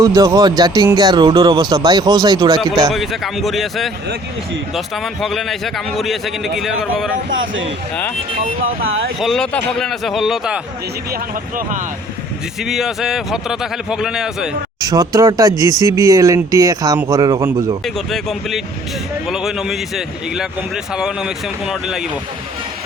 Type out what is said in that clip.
দেখো জাটিঙ্গা রোডের অবস্থা ভাই, খোঁচাই তোরা কিতা। হৈ গৈছে, কাম কৰি আছে। 10টামান ফগলেন আহিছে, কাম কৰি আছে, কিন্তু ক্লিয়াৰ কৰিব পৰা। হা, 16টা ফগলেন আছে, 16টা। JCB আছে, 17টা খালি ফগলেনে আছে। 17টা JCB LNT কাম করে রকম বুঝো। গোটেই কমপ্লিট ব্লক হৈ নমি দিছে। এইগিলা কমপ্লিট চাব কাৰণে মেক্সিমাম 15 দিন লাগিব।